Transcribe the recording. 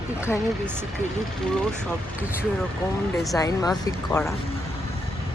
এখানে বেসিক্যালি পুরো সব কিছু এরকম ডিজাইন মাফিক করা।